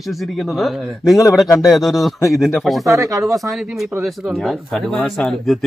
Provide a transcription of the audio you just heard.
വിശ്വസിച്ചിരിക്കുന്നത് നിങ്ങൾ ഇവിടെ കണ്ട ഏതൊരു ഇതിന്റെ ഫോട്ടോ. സാറേ, കടുവ സാന്നിധ്യം ഈ പ്രദേശത്തുണ്ട്. ഞാൻ കടുവ സാന്നിധ്യത്തിൽ.